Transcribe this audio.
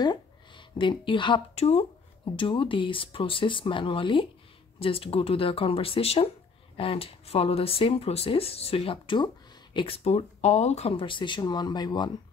Then you have to do this process manually. Just go to the conversation and follow the same process. So you have to export all conversation one by one.